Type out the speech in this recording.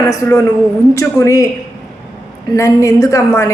మనసులో నువ్వు ఉంచుకుని నన్ను ఎందుకమ్మా?